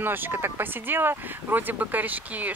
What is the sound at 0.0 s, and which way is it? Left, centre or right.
Speech, right.